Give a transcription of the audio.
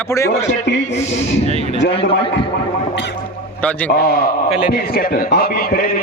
पुढे. Gorakh, please join the mic. Toss जिंकले. Please captain, आप भी खड़े.